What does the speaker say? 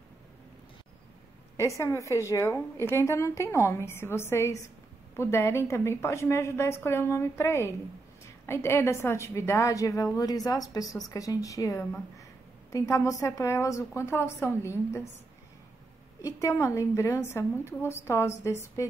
Esse é o meu feijão, ele ainda não tem nome. Se vocês puderem também, pode me ajudar a escolher um nome para ele. A ideia dessa atividade é valorizar as pessoas que a gente ama, tentar mostrar para elas o quanto elas são lindas e ter uma lembrança muito gostosa desse período.